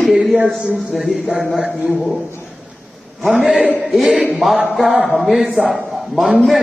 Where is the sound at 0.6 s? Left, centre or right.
Right.